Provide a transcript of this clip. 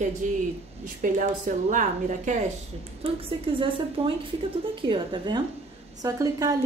É de espelhar o celular, Miracast, tudo que você quiser você põe que fica tudo aqui, ó, tá vendo? Só clicar ali.